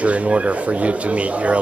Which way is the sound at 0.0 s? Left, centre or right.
Right.